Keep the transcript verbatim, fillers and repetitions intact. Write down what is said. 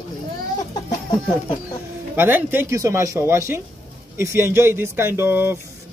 But then thank you so much for watching. If you enjoy this kind of